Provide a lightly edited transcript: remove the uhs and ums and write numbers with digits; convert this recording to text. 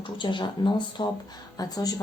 Uczucie, że non-stop coś.